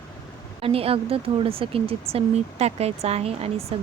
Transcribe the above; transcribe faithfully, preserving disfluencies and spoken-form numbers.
आणि अगदी थोडंसं किंचितसं मीठ टाकायचं आहे आणि सगळं.